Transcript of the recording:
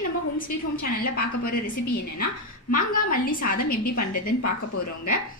நம்ம home sweet home சேனலில் பார்க்க போகிற ரெசிபி என்னென்னா மாங்காய் மல்லி சாதம் எப்படி பண்ணுறதுன்னு பார்க்க போகிறோங்க.